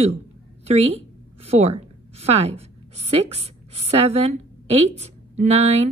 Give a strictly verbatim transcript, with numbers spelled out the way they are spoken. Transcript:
Two, three, four, five, six, seven, eight, nine.